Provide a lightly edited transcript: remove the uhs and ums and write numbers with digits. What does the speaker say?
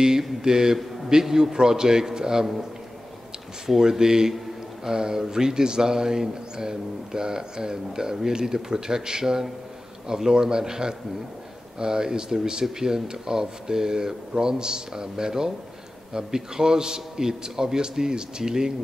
The Big U project for the redesign and really the protection of Lower Manhattan is the recipient of the bronze medal because it obviously is dealing